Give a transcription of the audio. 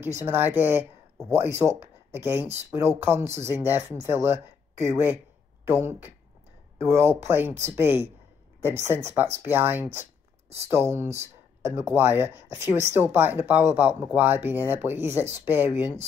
Gives him an idea of what he's up against. We know Konsa's in there from Villa, Guéhi, Dunk, who are all playing to be them centre-backs behind Stones and Maguire. A few are still biting the barrel about Maguire being in there, but he's experienced.